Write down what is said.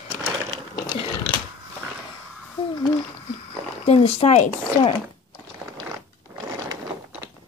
Then the sides, sir.